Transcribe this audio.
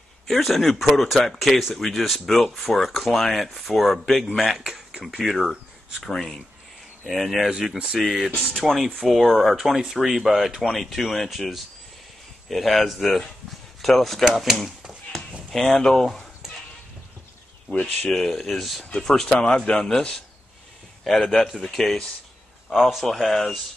Here's a new prototype case that we just built for a client for a BIGmack computer screen. And as you can see, it's 24 or 23 by 22 inches. It has the telescoping handle, which is the first time I've done this. Added that to the case. Also has